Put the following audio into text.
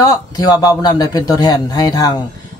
າະ ທີ່ວ່າບ່າວບຸນນຳໄດ້ເປັນຕົວແທນໃຫ້ທາງ